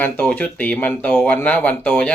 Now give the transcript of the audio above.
Iddhimanto jutimanto vaṇṇavanto